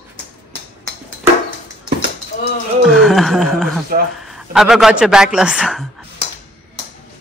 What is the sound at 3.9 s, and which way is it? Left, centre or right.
Speech, right.